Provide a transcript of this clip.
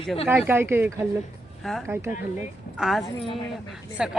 काय काय काय खाल्लं? हा? काय काय खाल्लं? आज मी सकाळ.